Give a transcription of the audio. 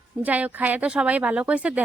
যাই হোক, খাইয়া তো সবাই ভালো কইছে।